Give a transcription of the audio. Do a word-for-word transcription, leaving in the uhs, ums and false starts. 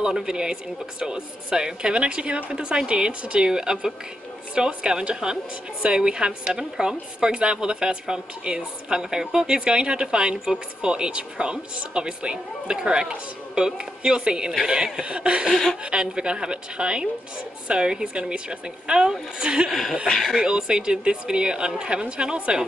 A lot of videos in bookstores. So Kevin actually came up with this idea to do a bookstore scavenger hunt. So we have seven prompts. For example, the first prompt is find my favorite book. He's going to have to find books for each prompt, obviously the correct book. You'll see in the video. And we're gonna have it timed, so he's gonna be stressing out. We also did this video on Kevin's channel, so